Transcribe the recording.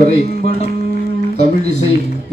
Tamilisai.